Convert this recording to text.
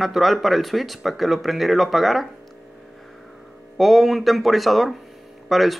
Natural para el switch, para que lo prendiera y lo apagara. O un temporizador para el